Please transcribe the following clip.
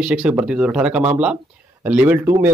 शिक्षक भर्ती 2018 का मामला, लेवल 2 में।